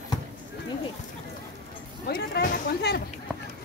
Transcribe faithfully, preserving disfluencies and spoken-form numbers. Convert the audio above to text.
Mije, voy a ir a traer la conserva.